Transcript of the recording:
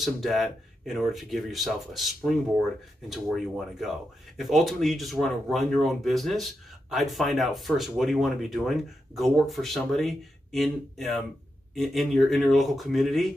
Some debt in order to give yourself a springboard into where you want to go. If ultimately you just want to run your own business, I'd find out first, what do you want to be doing? Go work for somebody in your local community.